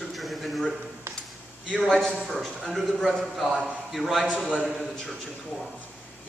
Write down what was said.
Scripture had been written. He writes the first. Under the breath of God, he writes a letter to the church in Corinth.